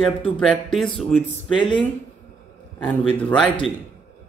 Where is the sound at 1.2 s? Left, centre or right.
Centre.